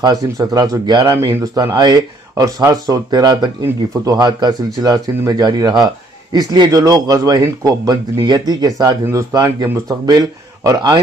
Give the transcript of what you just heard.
कासिम 1711 में हिंदुस्तान आए और 713 तक इनकी फतूहात का सिलसिला सिंध में जारी रहा। इसलिए जो लोग ग़ज़वा हिंद को बदनीयती के साथ हिंदुस्तान के मुस्तकबिल और।